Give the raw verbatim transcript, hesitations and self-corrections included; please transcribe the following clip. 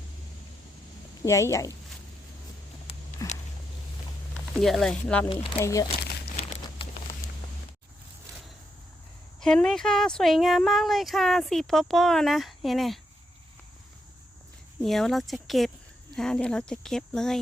ใหญ่ๆ เยอะเลย รอบนี้ได้เยอะ เห็นไหมคะ สวยงามมากเลยค่ะ สี purple นะเนี่ยเนี่ย เดี๋ยวเราจะเก็บนะ เดี๋ยวเราจะเก็บเลย